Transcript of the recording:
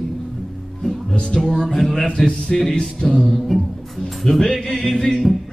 The storm had left his city stunned. The Big Easy.